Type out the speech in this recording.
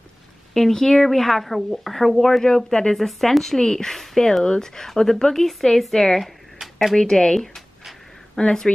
In here we have her wardrobe that is essentially filled. Oh, the buggy stays there every day unless we're